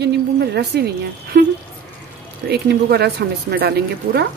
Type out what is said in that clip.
ये नींबू में रस ही नहीं है। तो एक नींबू का रस हम इसमें डालेंगे पूरा।